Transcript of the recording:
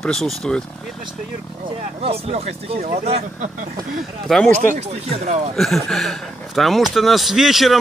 Присутствует. Видно, что Юрка, у нас с Лехой стихия вода. Потому что стихия дрова. Потому что нас вечером.